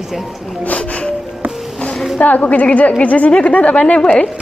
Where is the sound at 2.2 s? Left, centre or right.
Left.